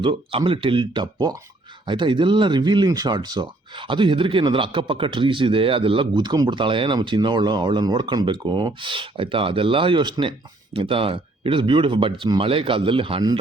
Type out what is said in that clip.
ಆಮೇಲೆ ಟಿಲ್ಟ್ ಅಪ್ಪು, ಆಯಿತಾ? ಇದೆಲ್ಲ ರಿವೀಲಿಂಗ್ ಶಾಟ್ಸು. ಅದು ಹೆದರಿಕೆ ಏನಂದ್ರೆ ಅಕ್ಕಪಕ್ಕ ಟ್ರೀಸ್ ಇದೆ, ಅದೆಲ್ಲ ಗುದ್ಕೊಂಡ್ಬಿಡ್ತಾಳೆ ನಮ್ಮ ಚಿನ್ನವಳು, ಅವಳನ್ನ ನೋಡ್ಕೊಳ್ಬೇಕು, ಆಯಿತಾ? ಅದೆಲ್ಲ ಯೋಚನೆ, ಆಯಿತಾ? It is beautiful, but ಮಳೆಗಾಲದಲ್ಲಿ.